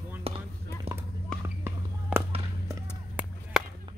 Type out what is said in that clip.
1-1.